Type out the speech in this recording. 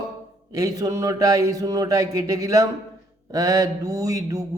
এই শূন্যটা এই শূন্যটায় কেটে দিলাম, 2 2।